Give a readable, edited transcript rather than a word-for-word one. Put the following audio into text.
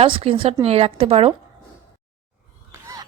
Screenshot নিয়ে রাখতে পারো।